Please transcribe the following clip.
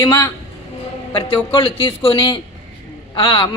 బీమా ప్రతి ఒక్కళ్ళు తీసుకొని.